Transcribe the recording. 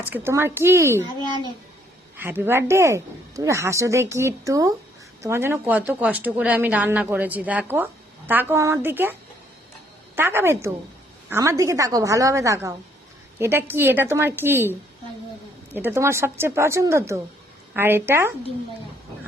আজকে তোমার কি হ্যাপি বার্থডে? তুমি হাসো দেখি একটু। তোমার জন্য কত কষ্ট করে আমি রান্না করেছি, দেখো। তাকাও আমার দিকে, তাকাবে তো, আমার দিকে তাকাও, ভালোভাবে তাকাও। এটা কি? এটা তোমার কি? এটা তোমার সবচেয়ে পছন্দ তো। আর এটা?